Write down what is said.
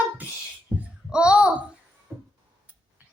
Oo.